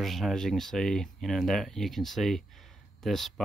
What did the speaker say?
As you can see, you know, that you can see this spot.